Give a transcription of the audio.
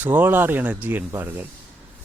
Solar energy என்பார்கள்.